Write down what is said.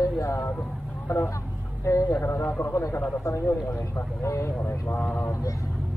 や、手や体、この船から出さないようにお願いしますね。お願いします。